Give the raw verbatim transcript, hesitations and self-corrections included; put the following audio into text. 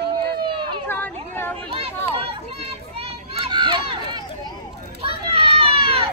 I'm trying to get over the salt.